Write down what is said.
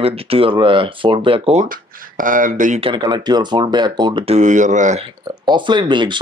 To your PhonePe account, and you can connect your PhonePe account to your offline billing.